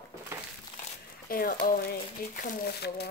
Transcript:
And oh, and it did come with a